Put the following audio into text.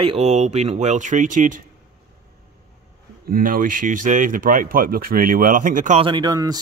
All been well treated. No issues there. The brake pipe looks really well. I think the car's only done